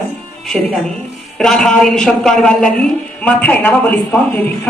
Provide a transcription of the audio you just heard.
সেদিন আমি রাধার ঋণ শোধ করবার লাগি মাথায় নামাবলি স্কন্ধে ভিক্ষা।